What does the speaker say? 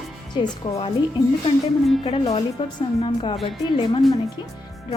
చేసుకోవాలి. ఎందుకంటే మనం ఇక్కడ లాలీపాప్స్ అన్నాం కాబట్టి లెమన్ మనకి.